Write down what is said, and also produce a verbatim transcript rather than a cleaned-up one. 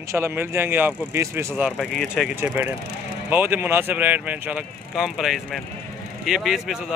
इंशाल्लाह मिल जाएंगे आपको बीस बीस हज़ार रुपये की ये छः की छः भेड़ें, बहुत ही मुनासिब रेट में इंशाल्लाह, कम प्राइस में ये बीस बीस हज़ार।